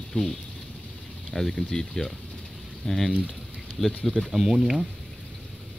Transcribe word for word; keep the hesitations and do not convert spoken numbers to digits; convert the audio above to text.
two, as you can see it here. And let's look at ammonia.